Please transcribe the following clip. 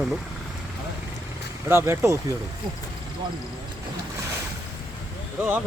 ഉള്ളൂ. എടാ, വെട്ടം ഓഫ് ചെയ്യടോ. എടോ, ആ.